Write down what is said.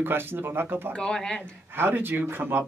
Questions about Knuckle Puck? Go ahead. How did you come up